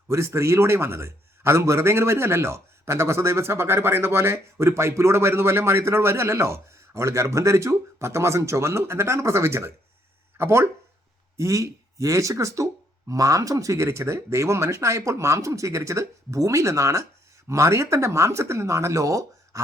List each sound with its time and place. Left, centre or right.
0.1 s a man's voice: right